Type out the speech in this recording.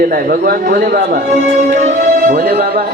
आहे भगवान भोले बाबा. भोले बाबा.